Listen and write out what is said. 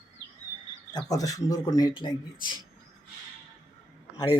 তা কত সুন্দর করে নেট লাগিয়েছি। আর।